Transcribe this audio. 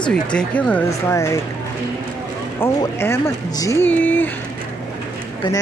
It's ridiculous, like, OMG.